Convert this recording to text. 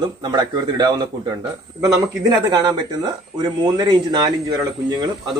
നമ്മുടെ അക്വേറിയത്തിൽ ഇടാവുന്ന കൂട്ടുണ്ട്. ഇപ്പൊ നമുക്ക് ഇതിനകത്ത് കാണാൻ പറ്റുന്ന ഒരു 3.5 ഇഞ്ച് 4 ഇഞ്ച് വരെയുള്ള കുഞ്ഞുങ്ങളും.